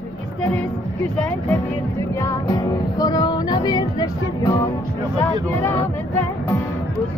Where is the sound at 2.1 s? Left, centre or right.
Centre.